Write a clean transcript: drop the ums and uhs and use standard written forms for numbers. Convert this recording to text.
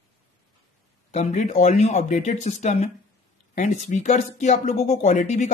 Complete all new updated system है। And speakers की आप लोगों को क्वालिटी भी।